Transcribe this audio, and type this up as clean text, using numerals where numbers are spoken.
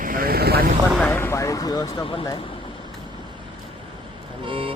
कारण इथं पाणी पण नाही, पाण्याची व्यवस्था पण नाही. आणि.